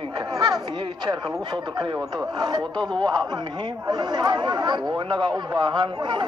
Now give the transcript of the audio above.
Iyo ijaarka lagu soo durkinayo waddada. Waddadu waxa muhiim oo innagaa u baahan.